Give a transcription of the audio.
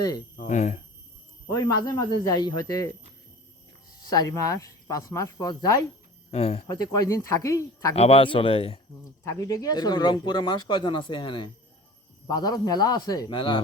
হ্যাঁ। ওই মাঝে মাঝে যাই, হয়তো 4 মাস 5 মাস পর যাই। হয়তো কয়দিন থাকি, থাকি আবার চলে। থাকি টেকি চলে। এরকম রংপুরের মানুষ কয়জন আছে এখানে? বাজারত মেলা আছে। মেলা।